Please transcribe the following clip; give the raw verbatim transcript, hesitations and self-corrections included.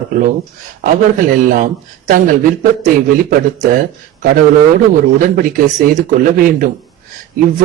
அவர்கள் எல்லாம் தங்கள் விருப்பத்தை வெளிப்படுத்த கடவுளோடு ஒரு உடன்படிக்கை செய்து கொள்ள வேண்டும்.